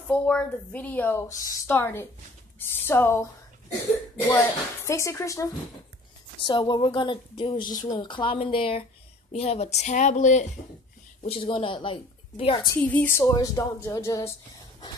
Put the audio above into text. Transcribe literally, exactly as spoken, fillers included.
Before the video started, so what, fix it, Christian? So what we're gonna do is just we're gonna climb in there. We have a tablet, which is gonna like be our T V source. Don't judge us.